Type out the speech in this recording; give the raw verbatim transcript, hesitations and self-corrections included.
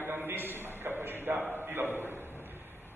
Grandissima capacità di lavoro.